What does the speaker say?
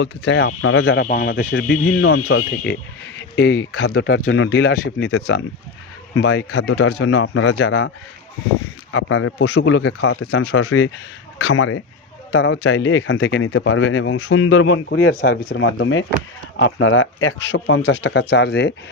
বলতে চাই, আপনারা যারা বাংলাদেশের বিভিন্ন অঞ্চল থেকে এই খাদ্যটার জন্য ডিলারশিপ নিতে চান বা এই খাদ্যটার জন্য আপনারা যারা আপনাদের পশুগুলোকে খাওয়াতে চান সরাসরি খামারে, তারাও চাইলে এখান থেকে নিতে পারবেন। এবং সুন্দরবন কুরিয়ার সার্ভিসের মাধ্যমে আপনারা 150 টাকা চার্জে।